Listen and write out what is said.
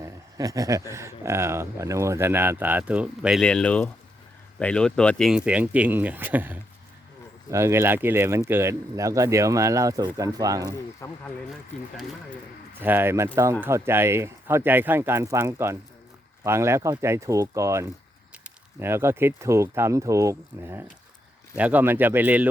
อนุโมทนาสาธุไปเรียนรู้ ไปรู้ตัวจริงเสียงจริง เวลากิเลสมันเกิด แล้วก็เดี๋ยวมาเล่าสู่กันฟัง สำคัญเลยนะกินใจมากเลย ใช่ มันต้องเข้าใจขั้นการฟังก่อน ฟังแล้วเข้าใจถูกก่อน แล้วก็คิดถูกทำถูกนะฮะ แล้วก็มันจะไปเรียนรู้